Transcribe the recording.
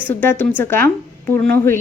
सुद्धा तुमचं काम पूर्ण होईल.